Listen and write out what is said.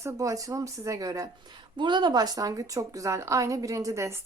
Bu açılım size göre. Burada da başlangıç çok güzel. Aynı birinci deste.